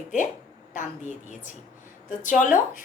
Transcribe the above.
টান দিয়ে দিয়েছি। তো চলো।